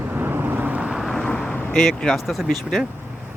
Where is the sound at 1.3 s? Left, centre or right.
Centre.